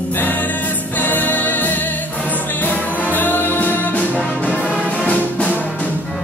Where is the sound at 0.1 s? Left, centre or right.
Left.